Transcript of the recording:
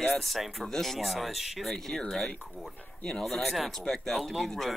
That's the same for any this line size shift in a right here, right? given coordinate. For You know, then I can expect that to be the along road.